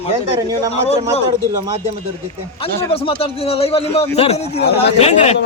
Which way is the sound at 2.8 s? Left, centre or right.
Centre.